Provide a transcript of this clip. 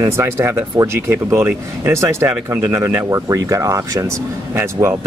And it's nice to have that 4G capability, and it's nice to have it come to another network where you've got options as well.